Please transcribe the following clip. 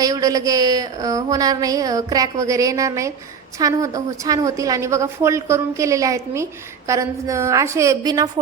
एवढं लगे होणार नाही, क्रॅक वगैरे येणार नाही, छान होतील. आणि बघा, फोल्ड करून केलेले आहेत मी, कारण असे बिना फोल्ड.